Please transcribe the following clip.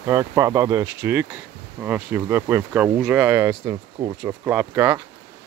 Tak, pada deszczyk. Właśnie wdepłem w kałużę, a ja jestem kurczę w klapkach.